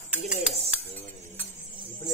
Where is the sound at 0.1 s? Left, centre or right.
Centre.